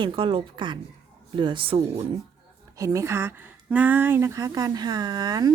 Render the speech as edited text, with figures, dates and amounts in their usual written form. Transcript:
ก็ลบกันเหลือ0เห็นไหมคะ ง่ายนะคะการหาร